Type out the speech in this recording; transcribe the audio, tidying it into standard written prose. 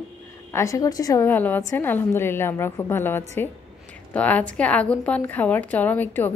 আশা করছি সবাই ভালো আছেন। আলহামদুলিল্লাহ আমরা খুব ভালো আছি। তো আজকে আগুন পান খাওয়ার চরম একটি।